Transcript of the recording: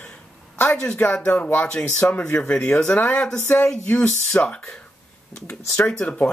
I just got done watching some of your videos and I have to say, you suck. Straight to the point.